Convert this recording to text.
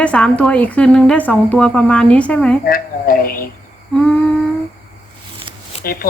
ได้สามตัวอีกคืนนึงได้สองตัวประมาณนี้ใช่ไหม ใช่ อืม ที่